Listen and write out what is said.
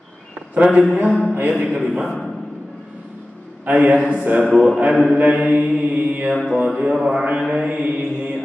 Selanjutnya ayat yang kelima, ayahsabu an lan yaqdir alaihi.